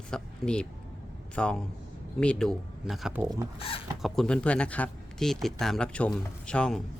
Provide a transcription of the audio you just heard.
หนีบ ซองมีดดูนะครับผม ขอบคุณเพื่อนๆนะครับ ที่ติดตามรับชมช่อง